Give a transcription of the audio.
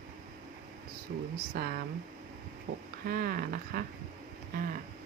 0365 นะคะ